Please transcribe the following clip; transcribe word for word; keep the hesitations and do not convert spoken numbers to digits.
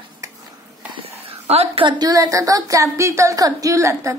और खट्टियो लेता तो चापी तो खट्टियो लेता।